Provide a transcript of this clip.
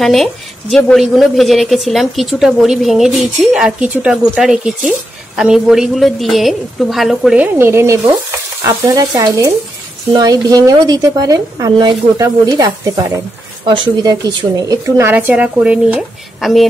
এখানে যে বড়িগুলো ভেজে রেখেছিলাম কিছুটা বড়ি ভেঙে দিয়েছি আর কিছুটা গোটা রেখেছি। আমি বড়িগুলো দিয়ে একটু ভালো করে নেড়ে নেব। আপনারা চাইলেন নয় ভেঙেও দিতে পারেন আর নয় গোটা বড়ি রাখতে পারেন, অসুবিধা কিছু নেই। একটু নাড়াচাড়া করে নিয়ে আমি।